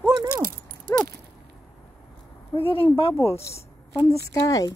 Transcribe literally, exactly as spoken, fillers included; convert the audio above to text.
Oh no! Look! We're getting bubbles from the sky.